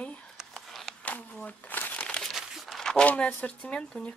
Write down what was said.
Вот. Полный ассортимент у них.